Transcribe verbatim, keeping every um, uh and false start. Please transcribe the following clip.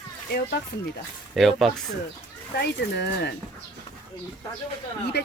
에어박스입니다. 에어박스. 사이즈는.